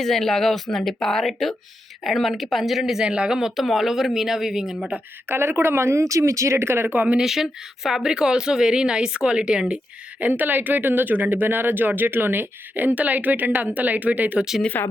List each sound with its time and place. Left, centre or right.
0.0 s speech: centre
3.1 s speech: right
3.3 s speech: centre
5.3 s speech: right
6.6 s speech: right
6.8 s speech: right
7.2 s speech: centre
10.2 s speech: right
14.8 s speech: left